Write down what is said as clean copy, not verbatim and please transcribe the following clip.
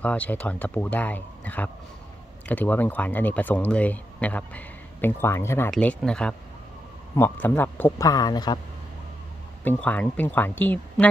ก็ใช้ถอนตะปูได้นะครับ ก็ถือว่าเป็นขวานอเนกประสงค์เลยนะครับ เป็นขวานขนาดเล็กนะครับ เหมาะสำหรับพกพานะครับ เป็นขวานที่น่า